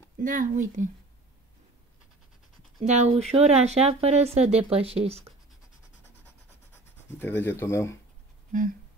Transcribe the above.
Da, uite. Dar ușor așa, fără să depășesc. Uite degetul meu.